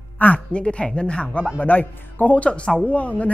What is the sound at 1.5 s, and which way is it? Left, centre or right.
Speech, left.